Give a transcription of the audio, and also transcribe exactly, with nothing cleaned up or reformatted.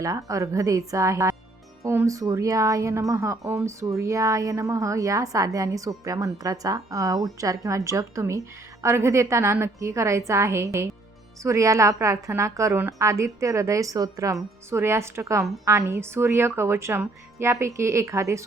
अर्घ द्यायचा आहे. ओम सूर्याय नमः, ओम सूर्याय नमः या साध्या आणि सोप्या मंत्राचा उच्चार किंवा जप तुम्ही अर्घ देताना नक्की करायचा आहे. सूर्याला प्रार्थना करून आदित्य हृदय स्तोत्रम, सूर्याष्टकम आणि सूर्य कवचम यापैकी एखादे.